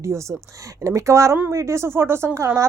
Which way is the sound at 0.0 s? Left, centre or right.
Right.